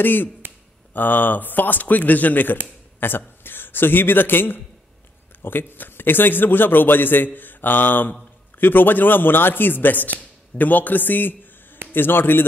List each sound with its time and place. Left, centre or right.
0.0 s a man's voice: left